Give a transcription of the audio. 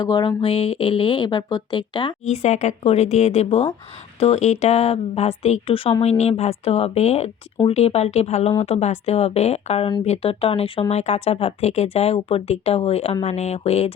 গরম হয়ে এলে এবার প্রত্যেকটা পিস এক এক করে দিয়ে দেব। তো এটা ভাজতে একটু সময় নিয়ে ভাজতে হবে, উল্টে পাল্টে ভালো মতো ভাজতে হবে, কারণ ভেতরটা অনেক সময় কাঁচা ভাব থেকে যায়, উপর দিকটা হয়ে।